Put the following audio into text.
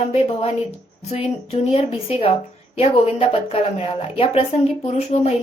अंबे Bhavani junior Bhisegaon या गोविंदा पथकाला मिळाला. या प्रसंगी पुरुष व महिला.